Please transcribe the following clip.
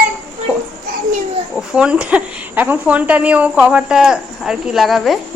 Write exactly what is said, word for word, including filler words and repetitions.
ও ফোনটা এখন ফোনটা নিয়ে ও কভারটা আর কি লাগাবে।